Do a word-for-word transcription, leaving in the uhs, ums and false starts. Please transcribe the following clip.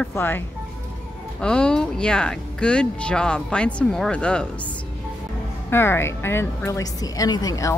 Butterfly. Oh yeah, good job. Find some more of those. All right, I didn't really see anything else.